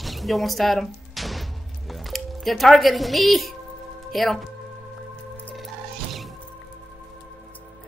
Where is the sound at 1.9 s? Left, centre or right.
Centre.